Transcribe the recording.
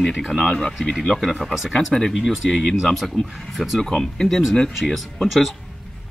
Abonniert den Kanal und aktiviert die Glocke, dann verpasst ihr keins mehr der Videos, die hier jeden Samstag um 14 Uhr kommen. In dem Sinne, cheers und tschüss.